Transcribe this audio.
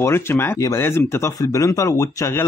نورتش معاك يبقى لازم تطفي ال printer وتشغلها.